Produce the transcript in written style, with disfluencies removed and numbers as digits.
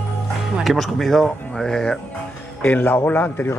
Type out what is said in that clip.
Bueno. Que hemos comido en la ola anterior.